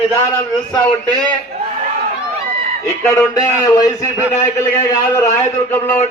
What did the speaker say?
విధానం చూస్తా ఉంటే ఇక్కడ ఉండే వైసీపీ నాయకులకే కాదు, రాయదుర్గంలో.